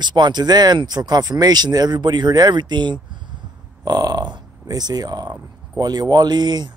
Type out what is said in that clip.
Respond to them for confirmation that everybody heard everything. They say, Kweli Awali.